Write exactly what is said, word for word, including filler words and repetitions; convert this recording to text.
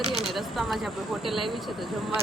અને રસ્તામાં જ આપણે હોટેલ આવી છે, તો જમવા.